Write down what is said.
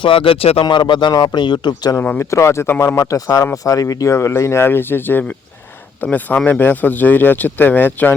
સ્વાગત છે તમારા બધાનો આપણી યુટ્યુબ ચેનલમાં. મિત્રો, આજે તમારા માટે સારામાં સારી વિડીયો લઈને આવીએ છીએ. જે તમે સામે ભેંસો જોઈ રહ્યા છો તે વેચાણ.